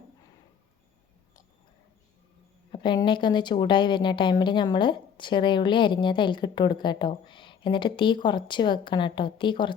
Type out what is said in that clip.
അപ്പോൾ എണ്ണയൊക്കെ ഒന്ന് ചൂടായി വരുന്ന ടൈമിൽ നമ്മൾ ചെറിയ ഉള്ളി അരിഞ്ഞത് അതിലേക്ക് ഇട്ട് കൊടുക്കുക കേട്ടോ. എന്നിട്ട് തീ കുറച്ച് വെക്കണം കേട്ടോ. തീ കുറച്ച്.